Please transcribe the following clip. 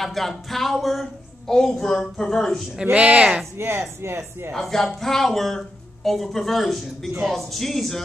I've got power over perversion. Amen. Yes, yes, yes, yes. I've got power over perversion because Jesus.